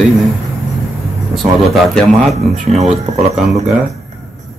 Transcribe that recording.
Aí, né? O transformador estava queimado, não tinha outro para colocar no lugar.